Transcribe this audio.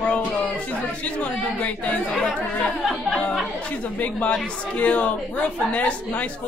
She's going to do great things in her career. She's a big body, skill, real finesse, nice.